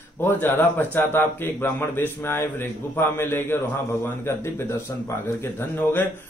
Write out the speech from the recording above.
बहुत ज्यादा पश्चाताप के एक ब्राह्मण वेश में आए, फिर एक गुफा में ले गए और वहां भगवान का दिव्य दर्शन पाकर के धन्य हो गए।